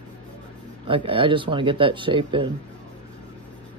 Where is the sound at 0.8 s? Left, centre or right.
Centre.